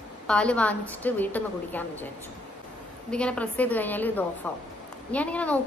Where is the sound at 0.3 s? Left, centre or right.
Centre.